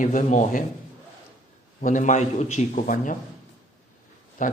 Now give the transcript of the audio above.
Вимоги, вони мають очікування. Так.